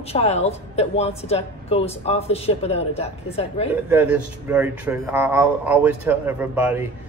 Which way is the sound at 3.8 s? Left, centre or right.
Centre.